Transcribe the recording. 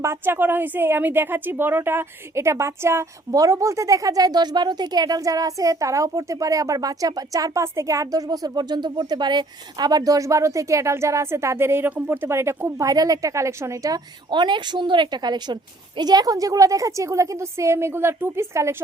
বাচ্চা করা হয়েছে, আমি দেখাচ্ছি বড়টা, এটা বাচ্চা বড় বলতে দেখা যায় 10-12 থেকে অ্যাডাল্ট যারা আছে তারাও পড়তে পারে, আবার বাচ্চা 4-5 থেকে 8-10 বছর পর্যন্ত পড়তে পারে, আবার 10-12 থেকে অ্যাডাল্ট যারা আছে তাদের এইরকম পড়তে পারে। এটা খুব ভাইরাল একটা কালেকশন, এটা অনেক সুন্দর একটা কালেকশন। এই যে এখন যেগুলো দেখাচ্ছি এগুলো কিন্তু সেম, এগুলো two piece collection.